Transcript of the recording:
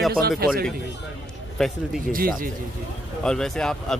Upon the quality, facility के हिसाब से। जी। और वैसे आप।